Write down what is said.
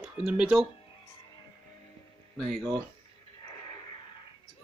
in the middle. There you go.